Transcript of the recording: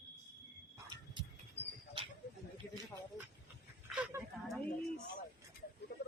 ഇതിന്റെ കളറ്.